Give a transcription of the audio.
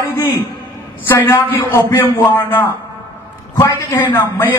ꯋꯥꯔꯤꯗꯤ ꯆꯥꯏꯅꯥꯒꯤ ꯑꯣꯄꯤꯌꯝ ꯋꯥꯔꯅ ꯈ꯭ꯋꯥꯏꯗꯒꯤ ꯍꯦꯟꯅ ꯃꯌꯦꯛ।